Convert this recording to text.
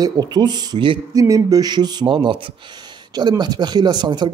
37.500 manat. Gəlin mətbəxi ilə sanitar.